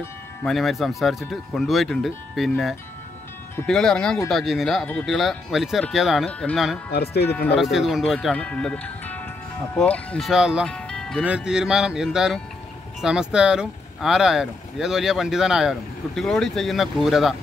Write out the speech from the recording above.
മാന്യമായി സംസാരിച്ചിട്ട് കൊണ്ടുപോയിട്ടുണ്ട്. പിന്നെ കുട്ടികളെ ഇറങ്ങാൻ കൂട്ടാക്കിയിരുന്നില്ല. അപ്പോൾ കുട്ടികളെ വലിച്ചിറക്കിയതാണ് എന്നാണ് അറസ്റ്റ് ചെയ്ത് കൊണ്ടുപോയിട്ടാണ് ഉള്ളത്. അപ്പോൾ ഇൻഷാ അള്ളാ ഇതിനൊരു തീരുമാനം എന്തായാലും സമസ്തയായാലും ആരായാലും ഏത് വലിയ പണ്ഡിതനായാലും കുട്ടികളോട് ചെയ്യുന്ന ക്രൂരത.